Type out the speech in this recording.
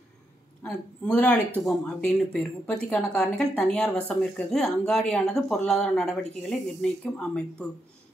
முதலாளித்துவம் அப்படின்னு பேர். உற்பத்திக்கான காரணிகள் தனியார் வசம் இருக்கிறது. அங்காடியானது பொருளாதார நடவடிக்கைகளை நிர்ணயிக்கும் அமைப்பு.